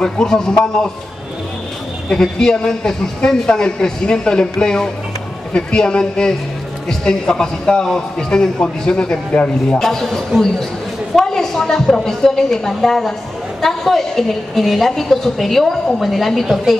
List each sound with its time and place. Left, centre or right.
0.0 s speech: centre
2.0 s speech: centre
9.8 s a woman's voice: centre